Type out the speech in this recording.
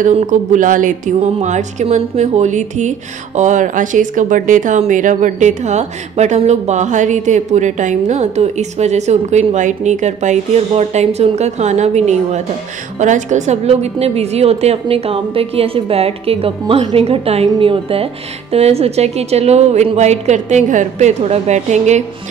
तो उनको बुला लेती हूँ। मार्च के मंथ में होली थी और आशीष का बर्थडे था, मेरा बर्थडे था, बट हम लोग बाहर ही थे पूरे टाइम ना, तो इस वजह से उनको इनवाइट नहीं कर पाई थी और बहुत टाइम से उनका खाना भी नहीं हुआ था। और आजकल सब लोग इतने बिजी होते हैं अपने काम पे कि ऐसे बैठ के गप मारने का टाइम नहीं होता है। तो मैंने सोचा कि चलो इनवाइट करते हैं घर पे, थोड़ा बैठेंगे।